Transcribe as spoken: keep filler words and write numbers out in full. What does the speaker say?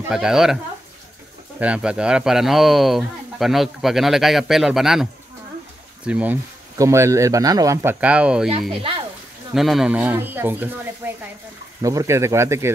Empacadora. La empacadora para no, para no, para que no le caiga pelo al banano. Simón. Como el, el banano va empacado y... No, no, no, no. Con Ahí así no le puede caer pelo. No, porque recordate que